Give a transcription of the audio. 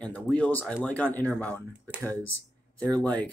And the wheels I like on Intermountain because they're like